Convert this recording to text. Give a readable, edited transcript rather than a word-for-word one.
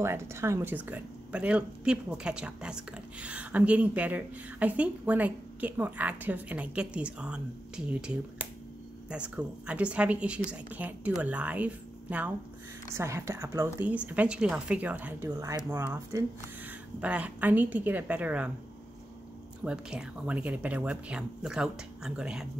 At a time, which is good. But people will catch up. That's good. I'm getting better. I think when I get more active and I get these on to YouTube, that's cool. I'm just having issues. I can't do a live now, so I have to upload these. Eventually, I'll figure out how to do a live more often. But I need to get a better webcam. I want to get a better webcam. Look out. I'm going to have